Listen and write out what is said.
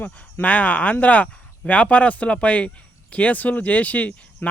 ఆంధ్ర వ్యాపారస్తులపై కేసులు చేసి.